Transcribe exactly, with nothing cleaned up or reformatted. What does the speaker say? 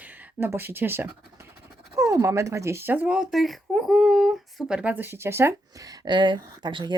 No bo się cieszę. O, mamy dwadzieścia złotych. Uhu, super, bardzo się cieszę. Yy, także.